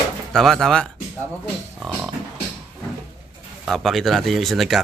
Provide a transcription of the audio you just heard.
Tama, tama? Tama po. Oo. Papakita natin yung isa.